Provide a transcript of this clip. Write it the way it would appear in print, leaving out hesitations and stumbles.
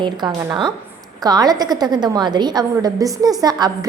பண்ணியிருக்காங்கன்னா, காலத்துக்கு தகுந்த மாதிரி அவங்களோட பிஸ்னஸை அப்கிரேட்.